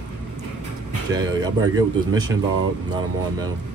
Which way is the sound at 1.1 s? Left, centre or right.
Centre.